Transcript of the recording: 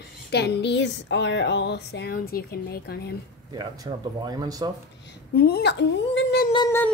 Then these are all sounds you can make on him. Yeah, turn up the volume and stuff. No, no, no, no, no.